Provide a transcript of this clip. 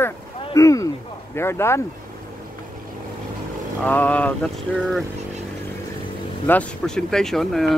They are done. That's their last presentation.